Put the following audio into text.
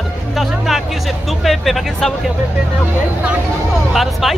Então a gente tá aqui, gente, no PP, pra quem não sabe o que é o PP, né? O quê? Para os mais